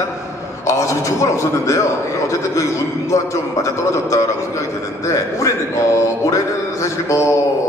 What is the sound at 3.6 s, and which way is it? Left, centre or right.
Speech, left.